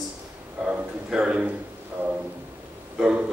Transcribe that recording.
Comparing